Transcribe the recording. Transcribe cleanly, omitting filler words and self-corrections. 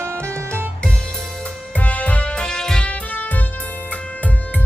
(no speech)